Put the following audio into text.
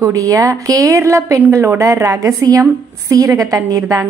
கூடிய கேரள பெண்களோட ரகசியம் சீரக தண்ணீர் தாங்க.